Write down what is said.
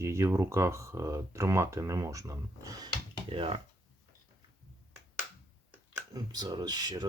Її в руках тримати не можна. Я зараз ще раз.